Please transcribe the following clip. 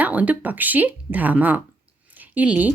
ಒಂದು ಪಕ್ಷಿಧಾಮ. ಇಲ್ಲಿ.